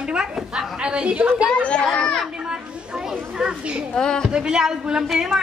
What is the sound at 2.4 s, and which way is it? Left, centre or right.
Children playing, centre.